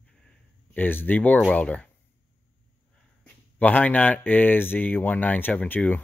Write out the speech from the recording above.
Is the bore welder. Behind that is the 1972.